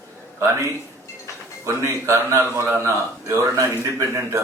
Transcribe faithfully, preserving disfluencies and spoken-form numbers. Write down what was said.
కానీ కొన్ని కారణాల మూలాన ఎవరైనా ఇండిపెండెంట్.